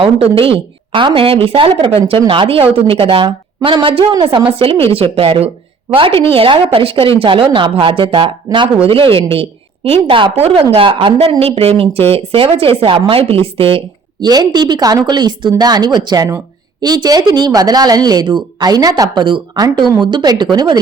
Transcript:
బాగుంటుంది. ఆమె విశాల ప్రపంచం నాది అవుతుంది కదా. మన మధ్య ఉన్న సమస్యలు మీరు చెప్పారు. వాటిని ఎలాగ పరిష్కరించాలో నా బాధ్యత, నాకు వదిలేయండి. ఇంత అపూర్వంగా అందరినీ ప్రేమించే సేవ చేసే అమ్మాయి పిలిస్తే ఏం తీపి కానుకలు ఇస్తుందా అని వచ్చాను. ఈ చేతిని వదలాలని లేదు, అయినా తప్పదు అంటూ ముద్దు పెట్టుకుని.